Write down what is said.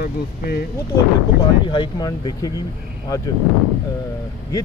उस पे वो तो अब देखो party high command देखेगी। आज ये।